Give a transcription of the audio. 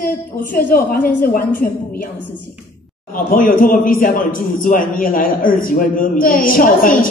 我去了之后，我发现是完全不一样的事情。好朋友透过 VCR 帮你祝福之外，你也来了20几位歌迷，对，翘班。